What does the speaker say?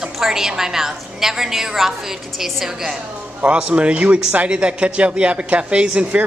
A party in my mouth. Never knew raw food could taste so good. Awesome. And are you excited that Catch Healthy Habit Cafe is in Fairfield?